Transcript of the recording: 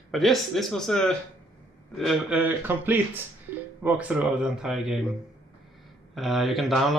But yes, this was a complete walkthrough of the entire game. You can download.